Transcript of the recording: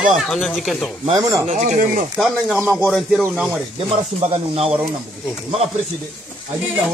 Anna jiken to. Maimuna. Tan na ɲaxaman xoren tero na wari. Demara simbaganu na waro na bugu. Maxa président. A yilla.